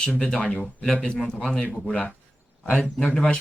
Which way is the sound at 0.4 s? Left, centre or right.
Left.